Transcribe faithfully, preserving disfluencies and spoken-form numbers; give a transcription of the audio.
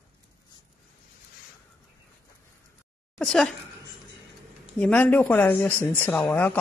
不吃，你们溜回来就使劲吃了，我要搞。